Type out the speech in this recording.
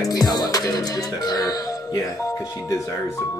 Exactly how I feel just to her. Yeah, cause she deserves the